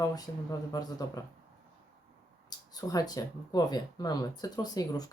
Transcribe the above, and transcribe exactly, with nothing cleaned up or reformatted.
Się naprawdę bardzo dobra. Słuchajcie, w głowie mamy cytrusy i gruszkę.